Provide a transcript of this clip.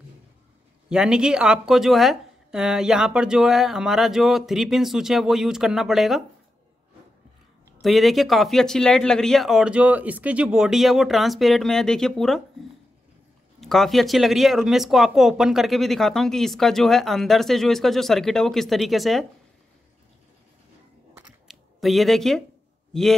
यानी कि आपको जो है यहाँ पर जो है हमारा जो 3 पिन स्विच है वो यूज करना पड़ेगा। तो ये देखिए काफ़ी अच्छी लाइट लग रही है और जो इसकी जो बॉडी है वो ट्रांसपेरेंट में है, देखिए पूरा काफ़ी अच्छी लग रही है। और मैं इसको आपको ओपन करके भी दिखाता हूँ कि इसका जो है अंदर से जो इसका जो सर्किट है वो किस तरीके से है। तो ये देखिए, ये।